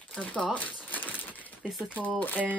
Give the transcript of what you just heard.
I've got this little